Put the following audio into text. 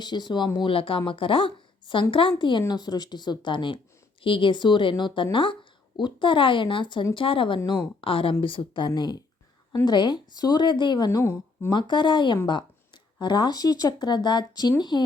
ಪ್ರವೇಶಿಸುವ ಮೂಲಕ ಮಕರ ಸಂಕ್ರಾಂತಿಯನ್ನು ಸೃಷ್ಟಿಸುತ್ತಾನೆ. ಹೀಗೆ ಸೂರ್ಯನು ತನ್ನ ಉತ್ತರಾಯಣ ಸಂಚಾರವನ್ನು ಆರಂಭಿಸುತ್ತಾನೆ. ಅಂದರೆ ಸೂರ್ಯದೇವನು ಮಕರ ಎಂಬ ರಾಶಿಚಕ್ರದ ಚಿಹ್ನೆ.